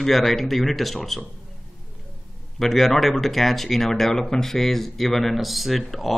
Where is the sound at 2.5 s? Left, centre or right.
Centre.